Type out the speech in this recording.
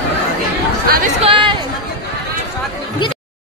अब इसको।